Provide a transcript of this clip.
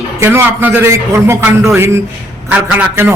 কেন আপনাদের এই কর্মকাণ্ডহীন কারখানা কেন?